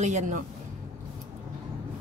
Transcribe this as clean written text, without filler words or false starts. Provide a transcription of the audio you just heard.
เรียนเนาะ